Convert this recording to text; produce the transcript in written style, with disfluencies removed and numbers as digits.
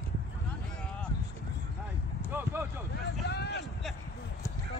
Go, go, Joe.